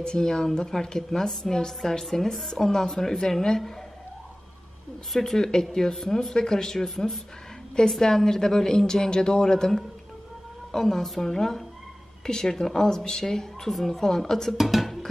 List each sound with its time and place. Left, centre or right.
0.0 s a woman's voice: centre
5.1 s a woman's voice: centre
14.6 s music: centre